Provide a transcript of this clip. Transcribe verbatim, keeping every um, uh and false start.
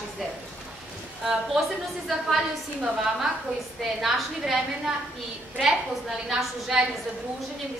Zemlji. Posebno se zahvaljujem svima vama koji ste našli vremena i prepoznali našu želju za druženjem i